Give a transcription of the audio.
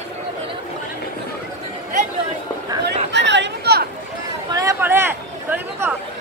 પડે પડે દોરી મૂકો.